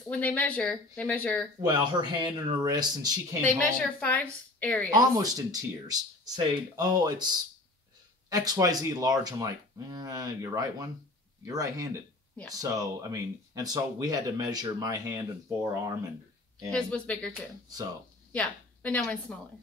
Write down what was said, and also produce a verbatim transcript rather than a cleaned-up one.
When they measure, they measure. Well, her hand and her wrist, and she came home They measure five areas. Almost in tears, saying, oh, it's X Y Z large. I'm like, eh, you're right one. You're right-handed. Yeah. So, I mean, and so we had to measure my hand and forearm, and, and his was bigger too. So. Yeah, but now mine's smaller.